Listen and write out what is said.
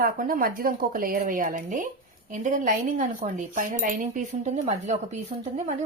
కాకుండా మధ్యలో ఇంకొక లేయర్ వేయాలండి. ఎందుకంటే లైనింగ్ అనుకోండి, పైన లైనింగ్ పీస్ ఉంటుంది, మధ్యలో ఒక పీస్ ఉంటుంది, మళ్ళీ.